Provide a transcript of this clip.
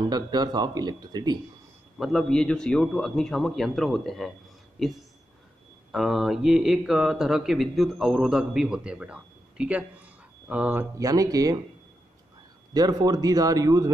Conductors of electricity. मतलब ये जो CO2 अग्निशामक यंत्र होते हैं, ये एक तरह के विद्युत अवरोधक भी होते हैं बेटा, ठीक है। यानी कि therefore these are use।